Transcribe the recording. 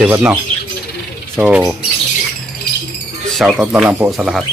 But no. So, shout out na lang po sa lahat.